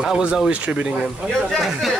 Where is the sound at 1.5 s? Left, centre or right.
Centre.